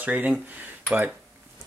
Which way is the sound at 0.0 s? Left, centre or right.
Centre.